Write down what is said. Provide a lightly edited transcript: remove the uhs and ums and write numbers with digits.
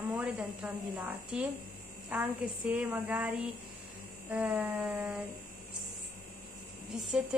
Amore da entrambi i lati, anche se magari vi siete.